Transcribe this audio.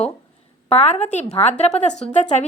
పార్వతి భాద్రపద శుద్ధ చవితి.